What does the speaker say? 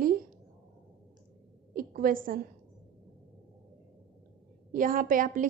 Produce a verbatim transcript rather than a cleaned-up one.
Equation. यहाँ पे आप लिख।